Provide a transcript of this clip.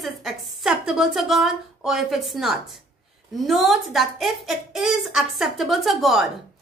Is acceptable to God or if it's not. Note that if it is acceptable to God,